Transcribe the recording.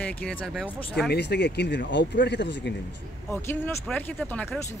Κύριε Τσαρμπέ, όπως Και μιλήσατε για κίνδυνο. Από πού προέρχεται αυτός ο κίνδυνος; Ο κίνδυνος προέρχεται από τον ακραίο.